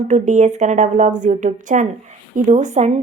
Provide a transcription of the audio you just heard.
To DS Kannada vlogs YouTube channel. ಇದು Sunday.